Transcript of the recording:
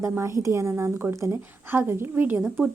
ಮಾಹಿತಿಯನ್ನು ನಾನು ಕೊಡ್ತೇನೆ. ಹಾಗಾಗಿ ವಿಡಿಯೋನ ಪೂರ್ತಿ.